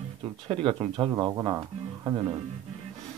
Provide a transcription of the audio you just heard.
좀 체리가 좀 자주 나오거나 하면은.